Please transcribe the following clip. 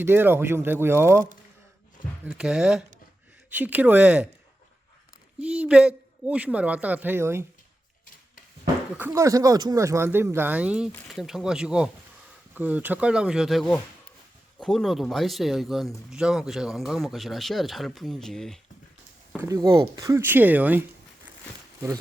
내라 보시면 되고요. 이렇게 10kg에 250마리 왔다 갔다 해요. 큰 거를 생각하고 주문하시면 안 됩니다. 좀 참고하시고, 그 젓갈 담으셔도 되고 구워넣어도 맛있어요. 이건 유자만 것이 아니고 안강만 것이라 씨알이 자를 뿐이지. 그리고 풀치예요. 그래서.